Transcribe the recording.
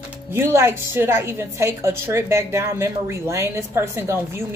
You like, should I even take a trip back down memory lane? This person gonna view me.